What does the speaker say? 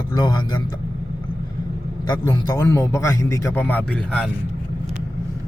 3 hanggang 3 taon mo, baka hindi ka pa mabilhan.